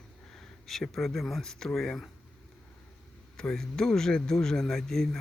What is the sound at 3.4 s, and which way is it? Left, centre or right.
Speech, centre.